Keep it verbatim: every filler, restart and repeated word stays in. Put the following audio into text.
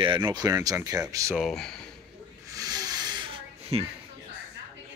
Yeah, no clearance on caps, so. Hmm.